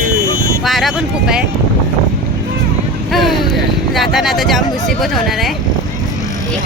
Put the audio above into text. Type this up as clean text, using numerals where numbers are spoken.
वारा पण खूप आहे. जाताना आता जाम मुसीबत होणार आहे.